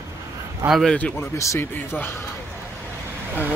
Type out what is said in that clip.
I really didn't want to be seen either.